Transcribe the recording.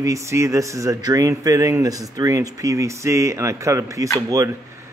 PVC. This is a drain fitting. This is 3-inch PVC, and I cut a piece of wood.